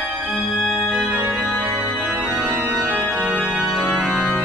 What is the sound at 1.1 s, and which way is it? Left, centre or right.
Organ, centre.